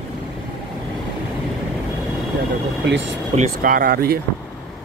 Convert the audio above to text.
क्या देखो police car आ रही है।